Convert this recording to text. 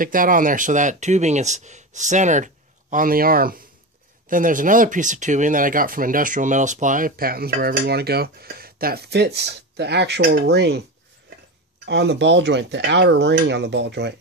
Stick that on there so that tubing is centered on the arm. Then there's another piece of tubing that I got from Industrial Metal Supply, Patons, wherever you want to go, that fits the actual ring on the ball joint, the outer ring on the ball joint.